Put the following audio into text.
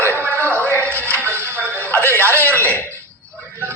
ಅದೇ ಯಾರೇ ಇರ್ಲಿ.